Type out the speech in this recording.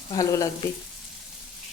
ভালো লাগবে।